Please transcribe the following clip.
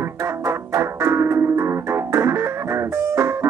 (no speech)